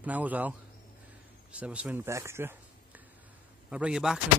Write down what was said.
Now as well, just have something a bit extra. I'll bring you back and